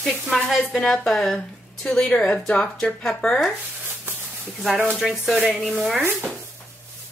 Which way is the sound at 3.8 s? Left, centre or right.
Right.